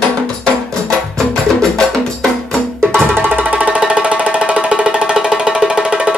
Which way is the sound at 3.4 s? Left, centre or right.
Right.